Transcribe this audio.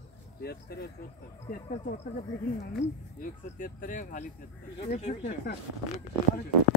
73 या 74? 73 74 जब लिखी नहीं। 173 या खाली 73? 173।